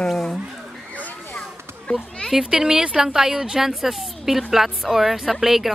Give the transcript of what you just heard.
15 minutes lang tayo dyan sa Spielplatz or sa playground.